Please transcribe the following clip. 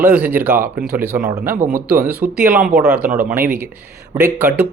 நல்லது செஞ்சிருக்கா அப்படின்னு சொல்லி சொன்ன உடனே இப்போ முத்து வந்து சுற்றியெல்லாம் போடுறார் தன்னோட மனைவிக்கு. அப்படியே.